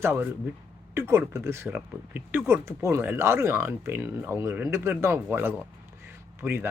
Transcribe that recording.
தவறு. விட்டு கொடுப்பது சிறப்பு. விட்டு கொடுத்து போகணும் எல்லாரும், ஆண் பெண் அவங்க ரெண்டு பேர் தான் உலகம். புரியுதா?